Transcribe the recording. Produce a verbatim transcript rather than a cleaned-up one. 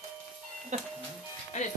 And it's